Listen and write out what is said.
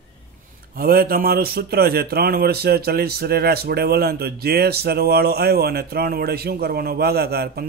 હવે તમારું સૂત્ર છે 3 વર્ષે ચલિત સરેરાશ વડે વલણ, તો જે સરવાળો આવ્યો અને 3 વડે શું કરવાનો? ભાગાકાર.